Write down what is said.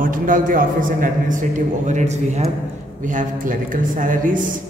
What and all the office and administrative overheads we have? We have clerical salaries.